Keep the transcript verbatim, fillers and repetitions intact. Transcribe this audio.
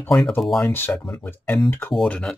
Point of a line segment with end coordinate.